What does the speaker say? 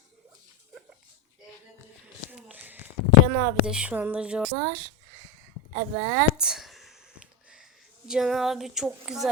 Can abi de şu anda var. Evet. Can abi çok güzel.